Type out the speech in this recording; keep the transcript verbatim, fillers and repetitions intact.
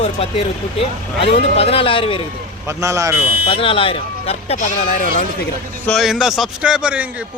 ஒரு பத்து இருபது குட்டி. அது வந்து பதினாலாயிரம் இருக்குது. பதினாலாயிரம் ரூபா. பதினாலாயிரம், கரெக்டாக பதினாலாயிரம், round figure. So இந்த சப்ஸ்கிரைபர் இங்கே.